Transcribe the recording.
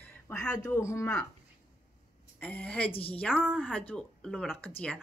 وهادو هما هذه هي هادو الورق ديالها.